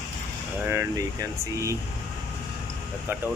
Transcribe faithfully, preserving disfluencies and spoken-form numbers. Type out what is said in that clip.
And you can see the cutout.